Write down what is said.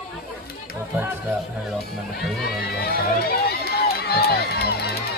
They'll take snap, hand it off to number 2 on the left side. They'll find some running room.